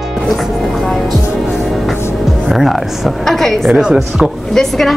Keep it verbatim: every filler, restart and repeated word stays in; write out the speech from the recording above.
This is the cryo chamber. Very nice. It Okay, so is, this is cool. This is gonna